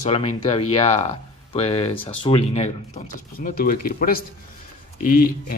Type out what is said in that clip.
Solamente había pues azul y negro, entonces pues me tuve que ir por este. Y